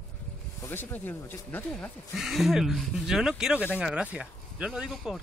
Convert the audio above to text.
¿Por qué siempre decís el mismo chiste? No tiene gracia. Yo no quiero que tenga gracia. Yo lo digo por.